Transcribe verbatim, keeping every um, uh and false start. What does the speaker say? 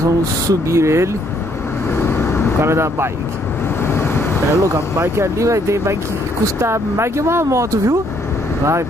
Vamos subir ele. O cara da bike. É louco, a bike ali vai ter bike que custa mais que uma moto, viu? Vai.